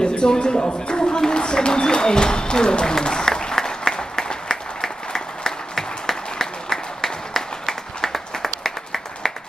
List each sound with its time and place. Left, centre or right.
0.0 s speech: left
3.9 s applause: centre